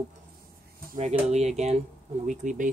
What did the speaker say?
Regularly again on a weekly basis.